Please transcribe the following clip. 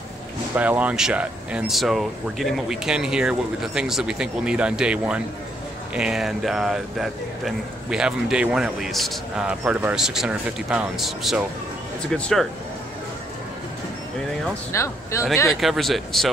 by a long shot. And so we're getting what we can here, the things that we think we'll need on day one, and that then we have them day one at least, part of our 650 pounds. So it's a good start. Anything else? No, feeling I think good. That covers it. So.